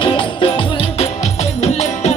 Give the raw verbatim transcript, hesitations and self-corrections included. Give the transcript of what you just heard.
ভুল, সে ভুলে।